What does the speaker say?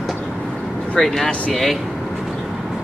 It's pretty nasty, eh?